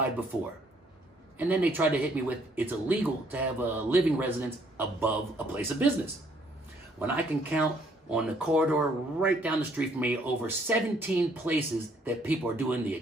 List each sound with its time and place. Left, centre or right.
1.4 s speech: centre
7.0 s speech: centre